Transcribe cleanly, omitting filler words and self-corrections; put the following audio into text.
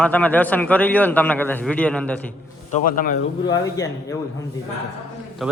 તમે દર્શન કરી લ્યો ને તમને કદાચ વિડીયોની અંદરથી, તો પણ તમે રૂબરૂ આવી ગયા ને એવું જ સમજી લેજો. તો.